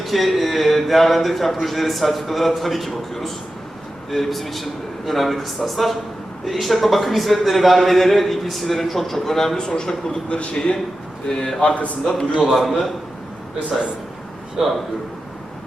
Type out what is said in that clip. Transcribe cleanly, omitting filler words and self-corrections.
Ki değerlendirirken projeleri, sertifikalara tabii ki bakıyoruz. Bizim için önemli kıstaslar. İşletme bakım hizmetleri vermeleri EPC'lerin çok çok önemli. Sonuçta kurdukları şeyi arkasında duruyorlar mı vesaire. Devam ediyorum.